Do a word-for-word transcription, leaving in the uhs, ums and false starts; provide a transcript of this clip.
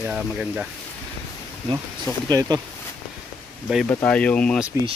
Kaya maganda, no? So kompleto. Iba-iba tayong mga species.